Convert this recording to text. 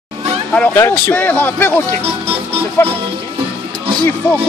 Alors, pour faire un perroquet, c'est pas compliqué. Il faut